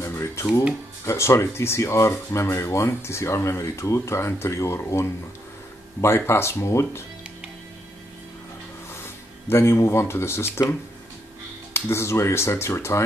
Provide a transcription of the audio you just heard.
Memory 2, sorry, TCR memory 1, TCR memory 2 to enter your own bypass mode. Then you move on to the system. This is where you set your time.